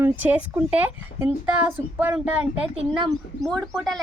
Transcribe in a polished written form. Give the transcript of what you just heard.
చేసుకుంటే ఎంత సూపర్ ఉంటుంది అంటే తిన్న 3 పూటలు.